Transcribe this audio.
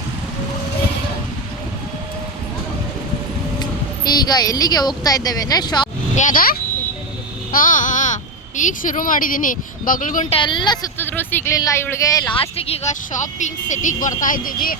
ಈಗ ಎಲ್ಲಿಗೆ ಹೋಗ್ತಾ ಇದ್ದೇವೆ ಅಂದರೆ ಶಾಪ್ ಯಾವ್ದ? ಹಾಂ, ಈಗ ಶುರು ಮಾಡಿದ್ದೀನಿ. ಬಾಗಲಗುಂಟೆ ಎಲ್ಲ ಸುತ್ತಿದ್ರು ಸಿಗ್ಲಿಲ್ಲ ಇವಳಿಗೆ. ಲಾಸ್ಟಿಗೆ ಈಗ ಶಾಪಿಂಗ್ ಸಿಟಿಗೆ ಬರ್ತಾ ಇದ್ದೀವಿ.